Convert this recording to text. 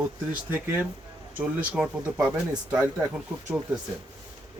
32 থেকে 40 কমর পর্যন্ত পাবেন। স্টাইলটা এখন খুব চলতেছে।